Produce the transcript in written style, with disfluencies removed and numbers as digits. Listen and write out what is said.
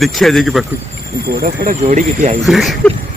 ଦେଖିବା ଯାଇକି ପାଖକୁ। ଗୋଡ଼ ଫୋଡ଼ ଯୋଡ଼ିକି ଠିଆ ହେଇଛି।